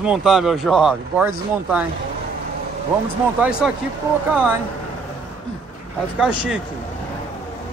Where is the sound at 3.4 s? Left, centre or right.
Centre.